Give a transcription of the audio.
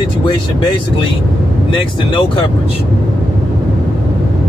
Situation, basically next to no coverage.